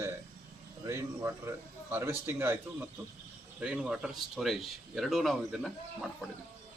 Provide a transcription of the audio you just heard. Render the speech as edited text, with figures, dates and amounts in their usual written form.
Rain water harvesting ಆಯಿತು ಮತ್ತು rain water storage ಎರಡೂ ನಾವು ಇದನ್ನು ಮಾಡ್ಕೊಂಡಿದ್ವಿ.